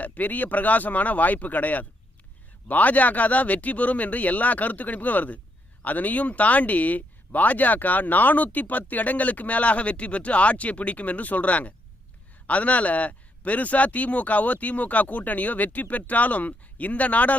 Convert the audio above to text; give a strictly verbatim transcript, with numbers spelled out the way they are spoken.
பெரிய பிரகாசமான வாய்ப்பு கிடையாது. பாஜக தான் வெற்றி பெறும் என்று எல்லா கருத்து கணிப்புக்கும் வருது. அதனையும் தாண்டி பாஜக நானூற்றி பத்து இடங்களுக்கு மேலாக வெற்றி பெற்று ஆட்சியை பிடிக்கும் என்று சொல்கிறாங்க. அதனால் பெருசாக திமுகவோ திமுக கூட்டணியோ வெற்றி பெற்றாலும் இந்த நாடாளுமன்ற.